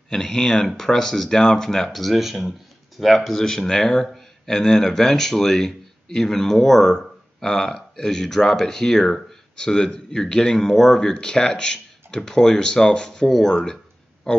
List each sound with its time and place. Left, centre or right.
0.1 s speech: centre